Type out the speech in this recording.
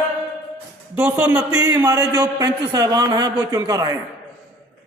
229 हमारे जो पंच साहबान हैं वो चुनकर आए हैं।